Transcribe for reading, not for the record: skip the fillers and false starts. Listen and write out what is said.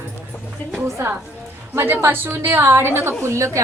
പൂസ. മറ്റേ പശുവിന്റെ ആടിനൊക്കെ പുല്ലൊക്കെ.